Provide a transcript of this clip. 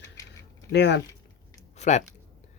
เรียกกัน แฟลต